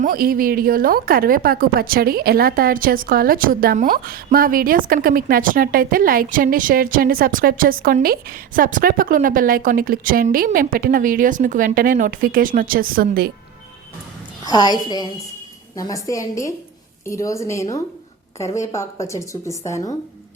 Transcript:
ఈ వీడియోలో కరివేపాకు పచ్చడి ఎలా తయారు చేసుకోవాలో చూద్దాము. మా వీడియోస్ కనుక మీకు నచ్చినట్టయితే లైక్ చేయండి, షేర్ చేయండి, సబ్స్క్రైబ్ చేసుకోండి. సబ్స్క్రైబ్ పక్కన ఉన్న బెల్ ఐకాన్ని క్లిక్ చేయండి. మేము పెట్టిన వీడియోస్ మీకు వెంటనే నోటిఫికేషన్ వచ్చేస్తుంది. హాయ్ ఫ్రెండ్స్, నమస్తే అండి. ఈరోజు నేను కరివేపాకు పచ్చడి చూపిస్తాను.